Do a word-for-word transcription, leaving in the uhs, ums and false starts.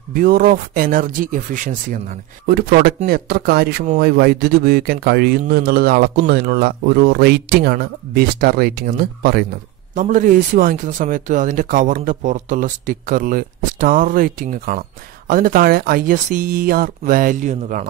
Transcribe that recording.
Bureau of energy efficiency എന്നാണ്. ഒരു പ്രൊഡക്റ്റിന് എത്ര കാര്യക്ഷമമായി വൈദ്യുതി ഉപയോഗിക്കാൻ കഴിയുന്നു എന്നുള്ളത് അളക്കുന്നതിനുള്ള ഒരു റേറ്റിംഗ് ആണ് B star rating എന്ന് പറയുന്നത്. നമ്മളൊരു എ സി വാങ്ങിക്കുന്ന സമയത്ത് അതിന്റെ കവറിന്റെ പുറത്തുള്ള സ്റ്റിക്കറിൽ സ്റ്റാർ റേറ്റിംഗ് കാണാം. അതിന്റെ താഴെ I S E R value എന്ന് കാണാം.